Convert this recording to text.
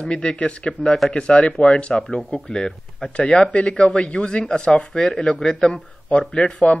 देखे, स्किप ना के सारे पॉइंट्स आप लोगों को क्लियर हो। अच्छा, यहाँ पे लिखा हुआ using a software algorithm or platform।